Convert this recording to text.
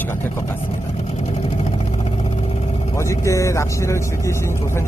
될 것 같습니다. 어저께 낚시를 즐기신 조선님.